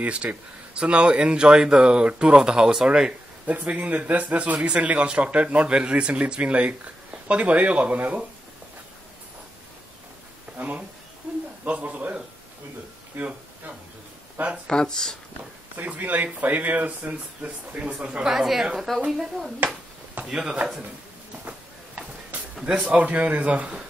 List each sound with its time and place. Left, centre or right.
0.0 s speech: right
10.6 s a man's voice: right
13.1 s a sound: right
14.7 s speech: centre
15.8 s speech: right
18.2 s a woman's voice: centre
18.9 s speech: centre
20.2 s a woman's voice: centre
22.6 s a woman's voice: centre
22.9 s speech: right